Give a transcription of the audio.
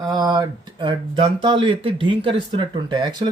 దంతాలు ఎత్తి ఢీంకరిస్తున్నట్టు ఉంటాయి. యాక్చువల్గా.